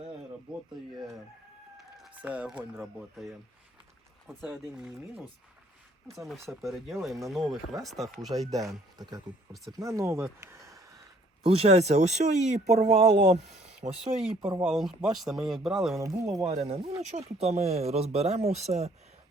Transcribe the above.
Все работає, все огонь работає. Оце один її мінус. Це ми все переділаємо. На нових вестах вже йде. Таке тут прицепне нове. Получається, ось її порвало. Ось її порвало. Ну, бачите, ми як брали, воно було варене. Ну нічого, тут ми розберемо все.